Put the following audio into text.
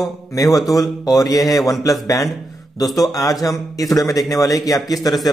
मैं हूं अतुल और ये है OnePlus band. दोस्तों आज हम इस वीडियो में देखने वाले हैं कि आप किस तरह से।